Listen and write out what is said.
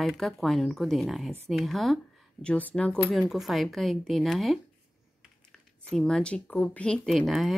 का कॉइन उनको देना है। स्नेहा, ज्योत्सना को भी उनको 5 का एक देना है। सीमा जी को भी देना है।